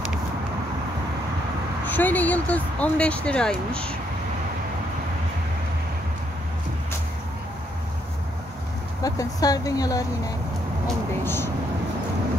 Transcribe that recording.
Şöyle yıldız 15 liraymış. Bakın sardunyalar yine 15.